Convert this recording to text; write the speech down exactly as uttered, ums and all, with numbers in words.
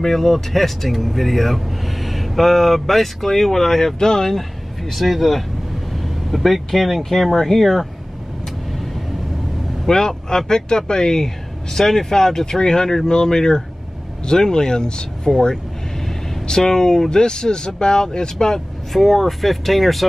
Be a little testing video. Uh, basically what I have done, if you see the the big Canon camera here, well, I picked up a seventy-five to three hundred millimeter zoom lens for it. So this is about, it's about four fifteen or so.